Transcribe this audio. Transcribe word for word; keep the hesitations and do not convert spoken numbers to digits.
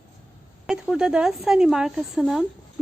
Evet, burada da Sunny markasının